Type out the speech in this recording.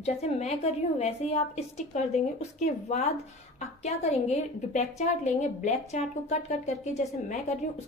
जैसे मैं कर रही हूँ वैसे ही आप स्टिक कर देंगे। उसके बाद आप क्या करेंगे, ब्लैक चार्ट लेंगे, ब्लैक चार्ट को कट कट करके जैसे मैं कर रही हूँ।